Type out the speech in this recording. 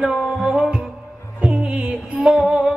น้อง ที่มอง